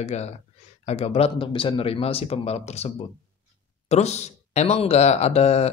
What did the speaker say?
agak berat untuk bisa nerima si pembalap tersebut. Terus emang nggak ada